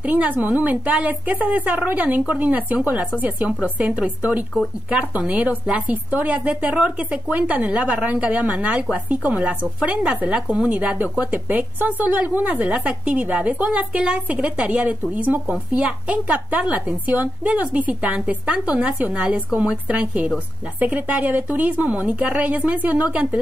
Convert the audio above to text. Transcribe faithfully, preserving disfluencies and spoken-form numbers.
Vitrinas monumentales que se desarrollan en coordinación con la Asociación Procentro Histórico y Cartoneros, las historias de terror que se cuentan en la Barranca de Amanalco, así como las ofrendas de la comunidad de Ocotepec, son solo algunas de las actividades con las que la Secretaría de Turismo confía en captar la atención de los visitantes, tanto nacionales como extranjeros. La secretaria de Turismo, Mónica Reyes, mencionó que ante